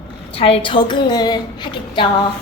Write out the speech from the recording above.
잘 적응을 하겠죠.